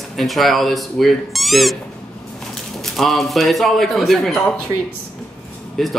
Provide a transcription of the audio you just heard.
And try all this weird shit. But it's all like from different dog treats. It's